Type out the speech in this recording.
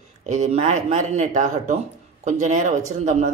இது மேரினேட் ஆகட்டும். கொஞ்ச நேரம் வச்சுருந்தோம்னா.